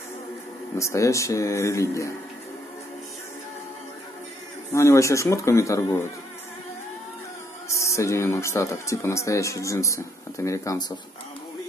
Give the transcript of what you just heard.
Настоящая религия. Ну, они вообще шмотками торгуют в Соединенных Штатах, типа настоящие джинсы от американцев.